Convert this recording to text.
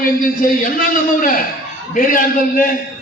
Engine ಸರಿ ಎಲ್ಲ ನಮ್ಮವ್ರೆ, ಬೇರೆ ಯಾರ್ದಲ್ಲೇ.